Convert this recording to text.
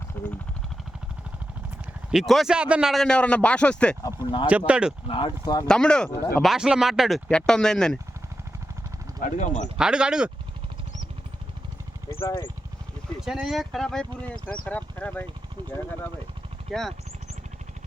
ఈ కోసే అతన్ని అడగండి ఎవరన్నా భాష వస్తే చెప్తాడు. తమ్ముడు, ఆ భాషలో మాట్లాడు, ఎట్ట ఉంది ఏందని. అడుగమ్మా. అడుగు అడుగు. अच्छा नहीं है, खराब है, पूरे खराब खराब है। क्या?